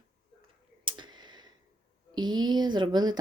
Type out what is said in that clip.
І зробили.